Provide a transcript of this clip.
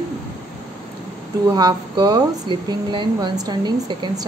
Two half curve, slipping line, one standing, second.